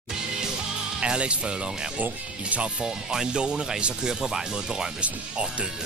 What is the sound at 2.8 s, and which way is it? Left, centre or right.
Speech, centre.